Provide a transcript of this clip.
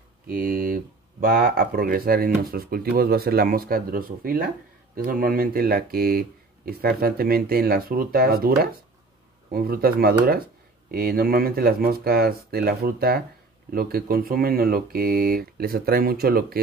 Que va a progresar en nuestros cultivos va a ser la mosca Drosophila, que es normalmente la que está constantemente en las frutas maduras o en frutas maduras. Normalmente las moscas de la fruta lo que consumen o lo que les atrae mucho lo que